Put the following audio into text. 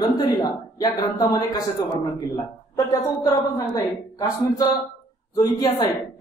ग्रंथ लिहिला, या ग्रंथामध्ये कशाचं वर्णन केलेलं आहे? तर त्याचं उत्तर आपण सांगता येईल, काश्मीरचा जो इतिहास आहे.